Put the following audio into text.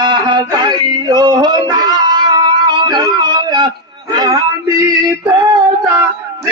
যাইও না, আমি তো।